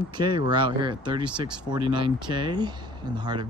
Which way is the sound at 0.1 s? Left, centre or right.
Centre.